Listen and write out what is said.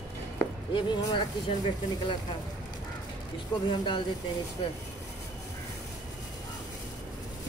ये भी हमारा किचन वेस्ट निकला था, इसको भी हम डाल देते हैं इस पर।